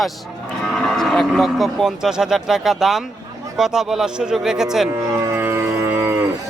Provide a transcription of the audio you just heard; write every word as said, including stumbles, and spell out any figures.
এক লক্ষ পঞ্চাশ হাজার টাকা দাম, কথা বলার সুযোগ রেখেছেন।